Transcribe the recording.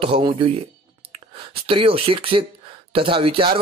હોવું જોઈએ. સ્ત્રીઓ શિક્ષિત તથા વિચાર.